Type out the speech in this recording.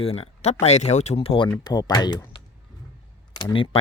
นะถ้าไปแถวชุมพรพอไปอยู่ ตอนนี้ไป